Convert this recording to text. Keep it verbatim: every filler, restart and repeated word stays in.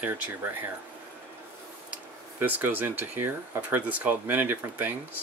Air tube right here. This goes into here. I've heard this called many different things.